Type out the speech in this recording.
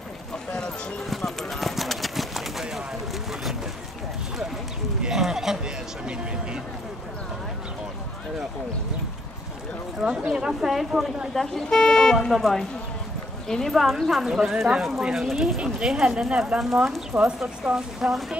Og falder tiden mig på nakken, tænker jeg på Linda. Ja, det er altså min veninde og min ånd. Det var fire feil på riktig Dashing Queen og Wonderboy. Inn i banen har vi fått start nummer 9, Ingrid Helle Nevland Moen på Strøpsgården Turnkey.